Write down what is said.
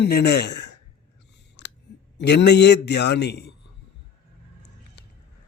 நின, என்னையே தியானி.